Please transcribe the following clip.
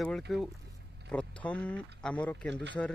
ବେଳକୁ ପ୍ରଥମ ଆମର କେନ୍ଦୁଝର।